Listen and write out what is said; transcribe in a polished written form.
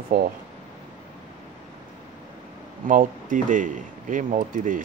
For multi-day, okay, multi-day.